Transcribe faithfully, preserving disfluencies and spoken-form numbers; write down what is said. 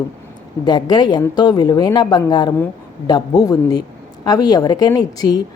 దగ్గర ఎంతో విలువైన బంగారము, డబ్బు ఉంది. అవి ఎవరికైనా ఇచ్చి.